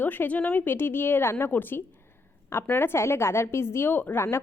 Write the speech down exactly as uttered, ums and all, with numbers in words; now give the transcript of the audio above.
সেজন্য আমি পেটি দিয়ে রান্না করছি। আপনারা চাইলে গাদার পিস দিয়েও রান্না।